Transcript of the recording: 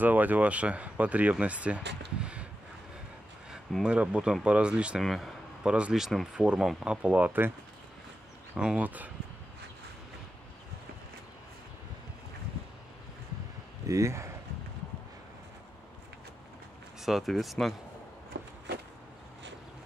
Ваши потребности. Мы работаем по различным формам оплаты. Вот. И, соответственно,